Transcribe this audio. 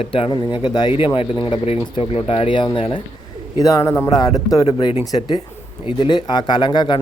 സെറ്റാണ്. നിങ്ങൾക്ക് ധൈര്യമായിട്ട് നിങ്ങളുടെ ബ്രീഡിംഗ് സ്റ്റോക്കിലോട്ട് ആഡ് ചെയ്യാവുന്നതാണ്. ഇതാണ് നമ്മുടെ അടുത്ത ഒരു ബ്രീഡിംഗ് സെറ്റ്. ഇതിൽ ആ കലങ്ക.